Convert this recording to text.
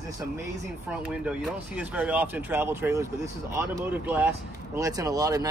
This amazing front window. You don't see this very often in travel trailers, but this is automotive glass and lets in a lot of nice.